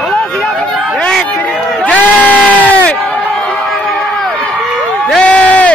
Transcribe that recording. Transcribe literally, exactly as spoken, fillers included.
जय जय।